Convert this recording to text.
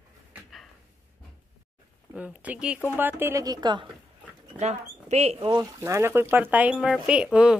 Sige, kumbate lagi ka. Da, pi, oh, nana ko'y part-timer, pi. Oh.